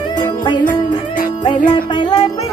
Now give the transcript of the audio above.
ไปเลย ไปเลย ไปเลย ไป